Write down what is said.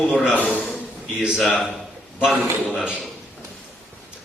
Раду і за Банкову нашу.